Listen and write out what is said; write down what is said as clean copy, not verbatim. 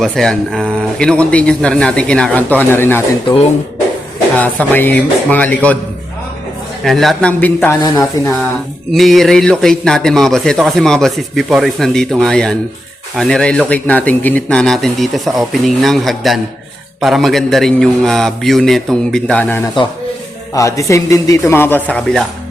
Boss, ayan. Kinukontinuous na rin natin, kinakantuhan na rin natin itong sa may mga likod. Ayan, lahat ng bintana natin na ni-relocate natin, mga boss. Ito kasi, mga boss, is before is nandito nga yan. Ni-relocate natin, ginitna natin dito sa opening ng hagdan para maganda rin yung view nitong bintana na to. The same din dito, mga boss, sa kabila.